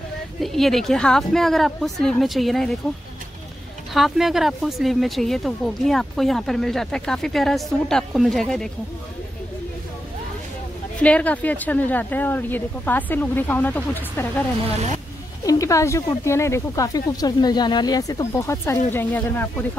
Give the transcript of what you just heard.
ये देखिए हाफ में अगर आपको स्लीव में चाहिए ना, ये देखो हाफ में अगर आपको स्लीव में चाहिए तो वो भी आपको यहाँ पर मिल जाता है। काफ़ी प्यारा सूट आपको मिल जाएगा। ये देखो फ्लेयर काफ़ी अच्छा मिल जाता है। और ये देखो पास से लुक दिखाऊँ ना तो कुछ इस तरह का रहने वाला है। इनके पास जो कुर्ती है ना, ये देखो काफ़ी खूबसूरत मिल जाने वाली है। ऐसे तो बहुत सारी हो जाएंगी अगर मैं आपको दिखाऊँ।